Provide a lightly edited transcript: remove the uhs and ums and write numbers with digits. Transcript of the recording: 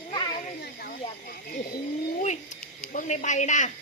โอ้โห เบิ่งในใบนะ